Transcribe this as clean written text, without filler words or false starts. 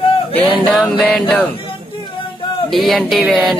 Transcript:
வேண்டும் வேண்டும். டிஎன்டி வேண்டும்.